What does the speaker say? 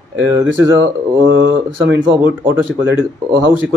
This is some info about AutoSQL, that is how SQL